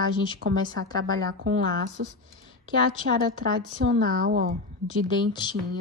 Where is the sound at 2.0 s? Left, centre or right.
Right.